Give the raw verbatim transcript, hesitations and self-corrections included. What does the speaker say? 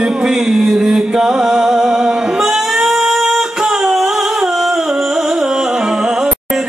पीर का। मैं।